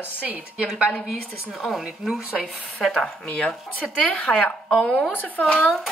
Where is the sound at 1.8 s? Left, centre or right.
Centre.